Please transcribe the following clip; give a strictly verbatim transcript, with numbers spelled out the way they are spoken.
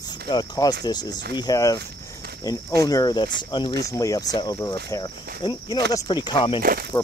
uh, caused this is we have an owner that's unreasonably upset over repair. And, you know, that's pretty common for